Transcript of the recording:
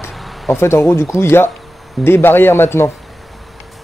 En fait, en gros, du coup, il y a des barrières maintenant.